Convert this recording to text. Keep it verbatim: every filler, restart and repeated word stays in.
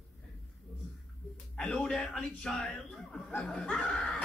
Hello there, honey child.